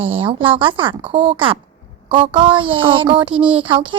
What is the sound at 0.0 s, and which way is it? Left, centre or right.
A child's voice, right.